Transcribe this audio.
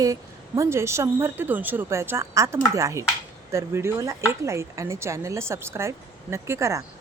म्हणजे 100 ते 200 रुपयाच्या आतमध्ये आहे. तर व्हिडिओला एक लाईक आणि चॅनलला सबस्क्राईब नक्की करा.